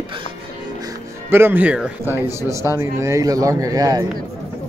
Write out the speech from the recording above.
But I'm here. Thijs, we staan in een hele lange rij.